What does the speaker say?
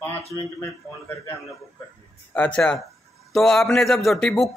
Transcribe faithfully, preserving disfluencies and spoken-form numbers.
पाँच मिनट में फ़ोन करके हमने बुक कर दी। अच्छा, तो आपने जब झोटी बुक।